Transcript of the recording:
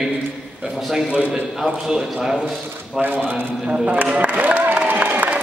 If I sing loud, it's absolutely tireless, Violet and Bobby.